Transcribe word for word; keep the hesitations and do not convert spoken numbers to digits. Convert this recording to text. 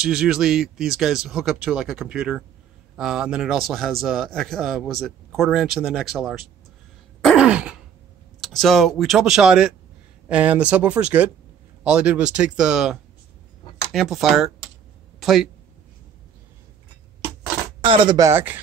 Is usually these guys hook up to like a computer, uh, and then it also has a, uh, was it quarter inch and then X L Rs. So we troubleshot it, and the subwoofer's good. All I did was take the amplifier plate out of the back.